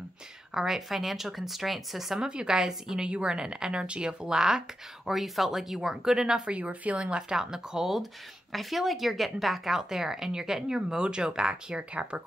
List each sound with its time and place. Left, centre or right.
0.6 s speech: centre
2.1 s a woman's voice: centre
6.4 s speech: right
7.0 s speech: right
7.9 s speech: centre; by 12.2 s right